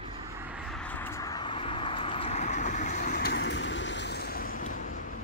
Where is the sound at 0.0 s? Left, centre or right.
Centre; by 5.0 s left.